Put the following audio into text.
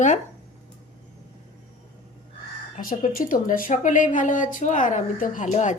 আশা করছি তোমরা সকলেই ভালো আছো, আর আমি তো ভালো আছি।